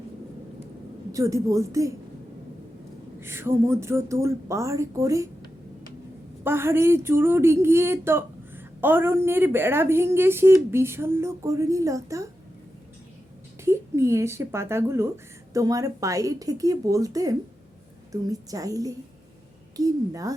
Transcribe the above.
যদি বলতে সমুদ্র তোল পার করে পাহাড়ের চূড়ো ডিঙিয়ে অরণ্যের বেড়া ভেঙে সেই বিশল্যকরণী লতা, ঠিক নিয়ে এসে পাতাগুলো তোমার পায়ে ঠেকিয়ে বলতেম, তুমি চাইলে কি না।